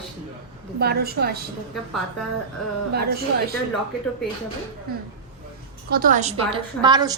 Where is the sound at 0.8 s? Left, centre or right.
Right.